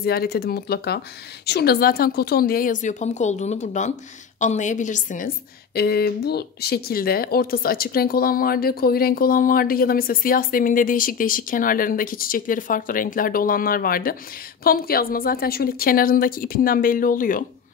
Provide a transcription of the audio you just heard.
Ziyaret edin mutlaka. Şurada zaten koton diye yazıyor, pamuk olduğunu buradan anlayabilirsiniz. Bu şekilde ortası açık renk olan vardı, koyu renk olan vardı ya da mesela siyah zeminde değişik değişik kenarlarındaki çiçekleri farklı renklerde olanlar vardı. Pamuk yazma zaten şöyle kenarındaki ipinden belli oluyor.